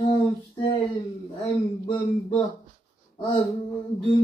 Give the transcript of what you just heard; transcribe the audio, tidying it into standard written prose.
Mbemba.